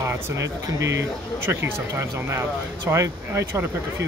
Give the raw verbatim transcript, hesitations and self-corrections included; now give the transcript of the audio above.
And it can be tricky sometimes on that. So I, I try to pick a few.